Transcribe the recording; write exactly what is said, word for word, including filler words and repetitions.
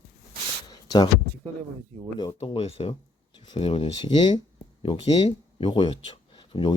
자, 그럼 직선의 방정식이 원래 어떤 거였어요? 직선의 방정식이 여기 요거였죠. 그럼 여기.